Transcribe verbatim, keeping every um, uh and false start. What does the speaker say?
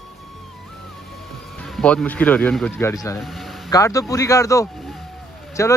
बहुत मुश्किल हो रही है उनको गाड़ी चलाने। काट दो पूरी, काट दो, चलो।